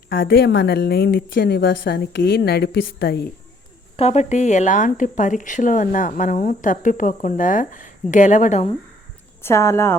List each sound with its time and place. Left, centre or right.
0.1 s speech: left
3.9 s speech: left
9.4 s speech: centre